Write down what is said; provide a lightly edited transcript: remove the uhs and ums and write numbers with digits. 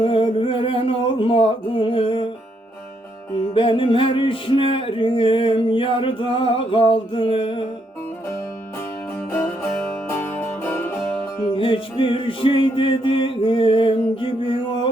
Veren olmadı. Benim her işlerim yarıda kaldı. Hiçbir şey dediğim gibi.